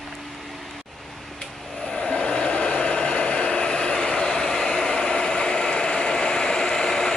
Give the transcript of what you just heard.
(no speech)